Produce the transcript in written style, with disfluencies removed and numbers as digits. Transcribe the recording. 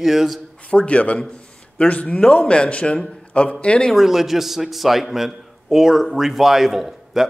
is forgiven. There's no mention of any religious excitement or revival that